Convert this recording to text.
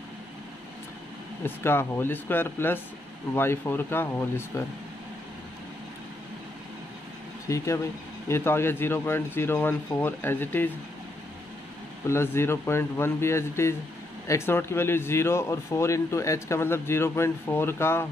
इसका whole square plus y4 का whole square. ठीक है भाई, ये तो आ गया 0.014 as it is plus 0.1 भी as it is. X naught की वैल्यू 0 और 4 इंटू एच का मतलब 0.4 का।